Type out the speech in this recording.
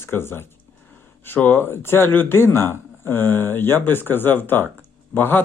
Сказати, що ця людина, я би сказав так, багато.